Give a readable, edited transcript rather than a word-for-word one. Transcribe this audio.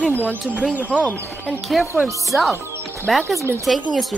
Him one to bring home and care for himself. Baraka's been taking his